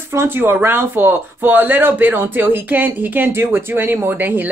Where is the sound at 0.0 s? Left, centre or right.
Right.